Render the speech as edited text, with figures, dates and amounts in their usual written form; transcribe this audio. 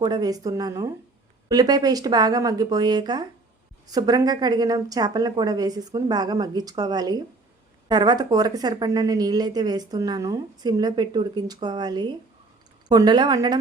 కూడా వేస్తున్నాను. ఉల్లిపాయ పేస్ట్ బాగా మగ్గిపోయాక శుభ్రంగా కడిగిన చేపలను కూడా వేసేసుకుని బాగా మగ్గించుకోవాలి. తర్వాత కూరకు సరిపడినన్ని నీళ్ళు అయితే వేస్తున్నాను. సిమ్లో పెట్టి ఉడికించుకోవాలి. కుండలో వండడం.